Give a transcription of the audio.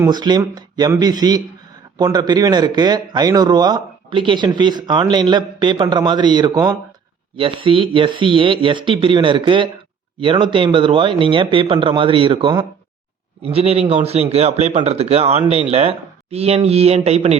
முஸ்லீம், MBC போன்ற பிரிவினருக்கு 500 ரூவா அப்ளிகேஷன் ஃபீஸ் ஆன்லைனில் பே பண்ணுற மாதிரி இருக்கும். SC, SCA, ST பிரிவினருக்கு 250 ரூபாய் நீங்கள் பே பண்ணுற மாதிரி இருக்கும். இன்ஜினியரிங் கவுன்சிலிங்க்கு அப்ளை பண்ணுறதுக்கு ஆன்லைனில் TNEAன்னு டைப் பண்ணி.